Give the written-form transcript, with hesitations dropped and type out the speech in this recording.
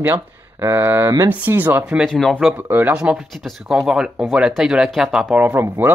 Bien. Même s'ils auraient pu mettre une enveloppe largement plus petite, parce que quand on voit la taille de la carte par rapport à l'enveloppe, voilà.